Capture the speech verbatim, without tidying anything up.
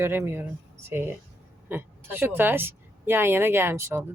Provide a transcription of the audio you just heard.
Göremiyorum şeyi. Heh, şu Taş oldu. taş yan yana gelmiş oldu.